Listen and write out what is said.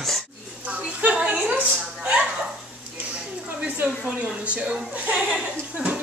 Be kind. That'd be so funny on the show.